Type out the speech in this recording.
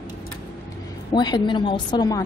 واحد منهم هوصله مع.